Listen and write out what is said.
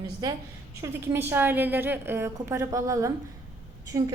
Şuradaki meşaleleri koparıp alalım. Çünkü